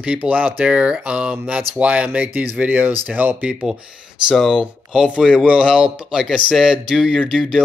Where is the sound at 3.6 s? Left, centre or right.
Centre.